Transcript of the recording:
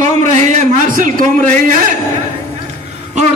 कौम रही है, मार्शल कौम रही है। और।